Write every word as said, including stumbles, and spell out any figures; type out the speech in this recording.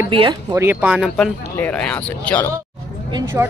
भी है और ये पान अपन ले रहा है यहाँ से। चलो इन शॉर्ट।